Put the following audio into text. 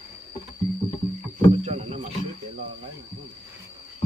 Cho nó mà cứ để lo lấy mà.